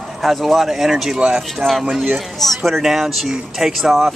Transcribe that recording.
Has a lot of energy left. When you put her down, she takes off.